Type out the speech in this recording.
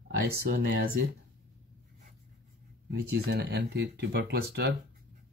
Isoniazid, which is an anti-tuberculous drug.